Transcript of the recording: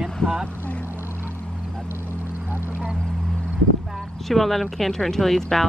And up. That's okay. That's okay. Come back. She won't let him canter until he's balanced.